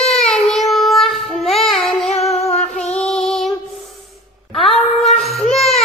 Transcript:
الرحمن الرحيم. الرحمن.